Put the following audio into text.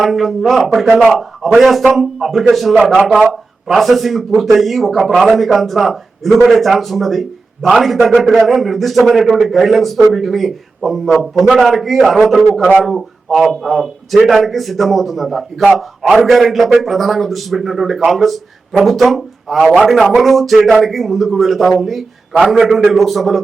అప్పటికల్లా అభయహస్తం అప్లికేషన్ల data processing పూర్తయ్యి ఒక ప్రాథమిక అంచనా వెలువడే ఛాన్స్ ఉన్నది. దానికి తగ్గట్టుగానే నిర్దిష్టమైనటువంటి గైడ్లైన్స్ తో వీటిని పొందడానికి అర్హతలు ఖరారు చేయడానికి సిద్ధమవుతుందట. ఇక 6 గ్యారెంటీలపై ప్రధానంగా దృష్టి పెట్టినటువంటి కాంగ్రెస్ ప్రభుత్వం వాటిని అమలు చేయడానికి ముందుకు వెళుతా ఉంది. రానున్నటువంటి లోక్సభలో.